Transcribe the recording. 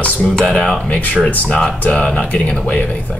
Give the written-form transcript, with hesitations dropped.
Smooth that out, make sure it's not getting in the way of anything.